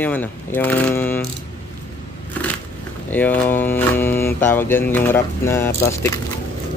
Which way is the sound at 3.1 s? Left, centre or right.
Centre.